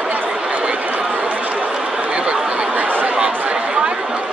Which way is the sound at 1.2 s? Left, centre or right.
Right.